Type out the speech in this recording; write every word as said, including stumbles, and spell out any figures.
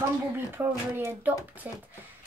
Bumblebee probably adopted.